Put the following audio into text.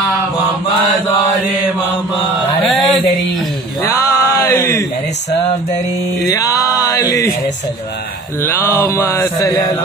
मोहम्मद वाले मोहम्मद। नारे हैदरी या अली। नारे सफदरी या अली। नारे सलवात। अल्लाहुम्मा सल्ली।